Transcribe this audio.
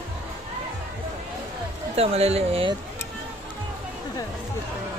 Ito, maliliit.